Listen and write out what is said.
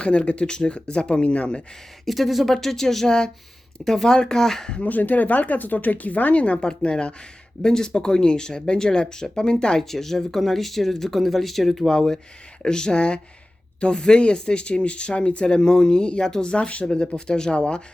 Energetycznych zapominamy. I wtedy zobaczycie, że ta walka, może nie tyle walka, co to oczekiwanie na partnera będzie spokojniejsze, będzie lepsze. Pamiętajcie, że wykonywaliście rytuały, że to wy jesteście mistrzami ceremonii. Ja to zawsze będę powtarzała.